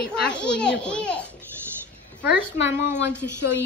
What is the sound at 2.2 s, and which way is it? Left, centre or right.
Speech, centre.